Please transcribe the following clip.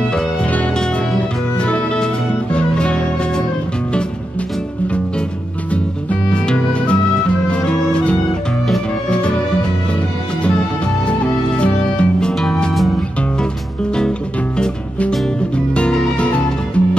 (no speech)